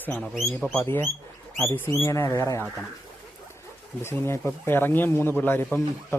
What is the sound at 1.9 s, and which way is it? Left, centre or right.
Speech, left.